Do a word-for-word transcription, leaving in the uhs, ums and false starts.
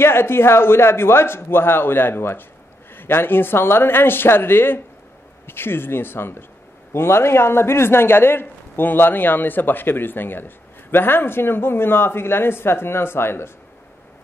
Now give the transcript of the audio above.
Yəti həulə bivəc və həulə bivəc. Yəni, insanların ən şərri iki üzlü insandır. Bunların yanına bir üzlə gəlir, bunların yanına isə başqa bir üzlə gəlir. Və həmçinin bu münafiqlərin sifətindən sayılır.